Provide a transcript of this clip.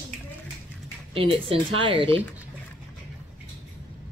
in its entirety.